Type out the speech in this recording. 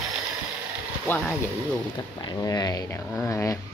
Quá dữ luôn các bạn ơi. Đó.